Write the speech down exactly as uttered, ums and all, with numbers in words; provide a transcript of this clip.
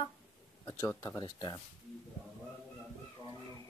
और चौथा का स्टेप।